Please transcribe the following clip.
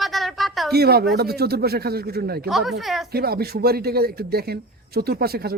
পাতার পাতা কিভাবে? ওটা তো চতুর্পাশে খাঁচার কুচুর নাই, কিন্তু আপনার অবশ্যই আছে। কি আপনি সুপারিটাকে একটু দেখেন, চতুর্পাশে খাঁচার।